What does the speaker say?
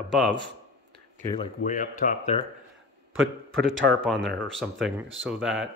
above, okay, like way up top there, put a tarp on there or something so that